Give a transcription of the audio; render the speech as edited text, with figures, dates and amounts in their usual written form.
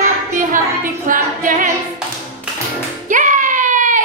Happy, happy, clap your hands. Yay!